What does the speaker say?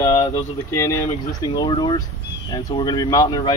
Those are the Can-Am existing lower doors, and so we're going to be mounting it right.